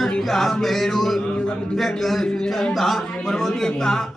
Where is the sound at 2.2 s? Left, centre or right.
Centre.